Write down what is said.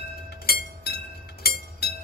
(no speech)